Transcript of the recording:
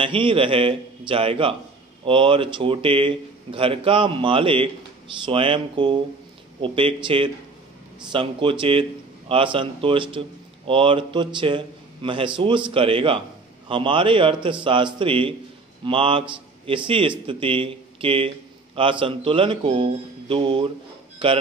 नहीं रह जाएगा और छोटे घर का मालिक स्वयं को उपेक्षित, संकुचित, असंतुष्ट और तुच्छ महसूस करेगा। हमारे अर्थशास्त्री मार्क्स इसी स्थिति के असंतुलन को दूर।